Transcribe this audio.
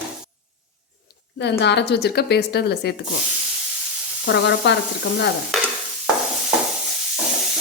இந்த அரைச்சி வச்சுருக்க பேஸ்ட்டை அதில் சேர்த்துக்குவோம். கொர கொரப்பாக அரைச்சிருக்கோம்ல அதை.